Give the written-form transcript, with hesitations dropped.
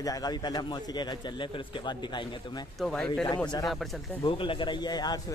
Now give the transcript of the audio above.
जाएगा। अभी पहले हम मौसी के घर चल रहे हैं, फिर उसके बाद दिखाएंगे तुम्हें। तो भाई पहले मौसी के यहाँ पर चलते हैं। भूख लग रही है यार।